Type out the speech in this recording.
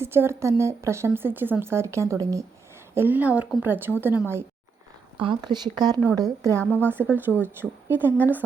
തന്നെ പ്രശംസിച്ച് സംസാരിക്കാൻ തുടങ്ങി. എല്ലാവർക്കും പ്രചോദനമായി. ആ കൃഷിക്കാരനോട് ഗ്രാമവാസികൾ ചോദിച്ചു, ഇതെങ്ങനെ?